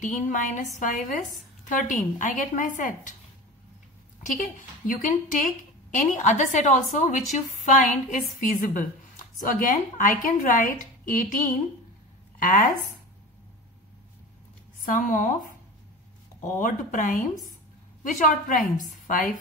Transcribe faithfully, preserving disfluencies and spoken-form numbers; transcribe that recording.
eighteen minus five is thirteen. I get my set. Okay, you can take any other set also which you find is feasible. So again, I can write eighteen as sum of odd primes. Which odd primes? five,